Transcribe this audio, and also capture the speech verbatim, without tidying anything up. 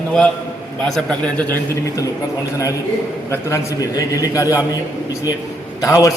नवा बाळासाहेब ठाकरे यांच्या जयंतीनिमित्त लोकनाथ फाउंडेशन आयोजित रक्तदान शिबिर हे गेली कार्य आम्ही पिछले दहा वर्ष.